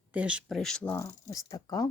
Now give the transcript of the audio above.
Теж прийшла ось така.